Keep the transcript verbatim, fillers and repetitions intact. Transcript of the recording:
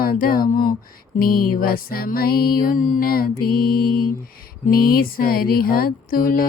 నీ వశమైయున్నది. నీ సరిహద్దుల.